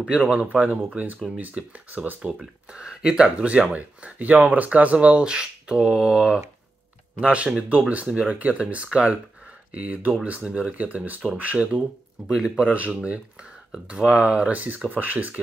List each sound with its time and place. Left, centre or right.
0.3 s speech: right
2.7 s speech: centre; by 11.6 s right
12.3 s speech: centre; by 15.4 s right